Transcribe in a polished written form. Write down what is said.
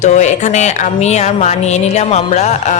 তো এখানে আমি আর মা নিয়ে নিলাম আমরা।